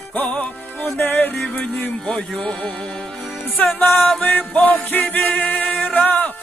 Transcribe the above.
В нерівнім бою. З нами Бог і віра.